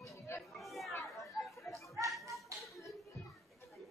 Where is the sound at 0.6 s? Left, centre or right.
Centre.